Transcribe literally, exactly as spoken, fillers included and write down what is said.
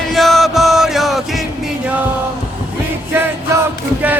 날려버려 김민영. We can talk together.